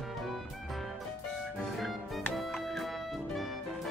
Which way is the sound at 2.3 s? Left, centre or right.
Centre.